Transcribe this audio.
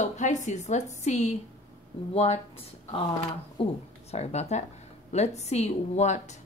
So Pisces, let's see what, oh, sorry about that. Let's see what